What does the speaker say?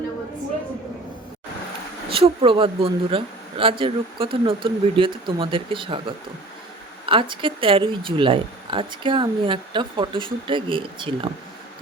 সুপ্রভাত বন্ধুরা, রাজের রূপকথা নতুন ভিডিওতে তোমাদেরকে স্বাগত। আজকে 13ই জুলাই, আজকে আমি একটা ফটোশ্যুটে গিয়েছিলাম।